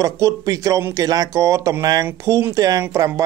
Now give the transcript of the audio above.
ប្រកួតពីក្រុមកីឡាករតំណាងភូមិទាំង